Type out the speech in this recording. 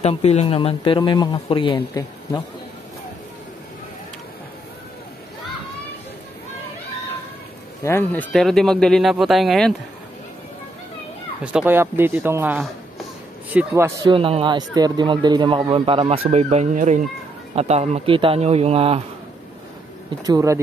Tampi lang naman pero may mga kuryente, no? Yan, Estero de Magdalena po tayo ngayon. Gusto ko i-update itong sitwasyon ng Estero de Magdalena mga kababayan para masubaybayan nyo rin at makita nyo yung itsura.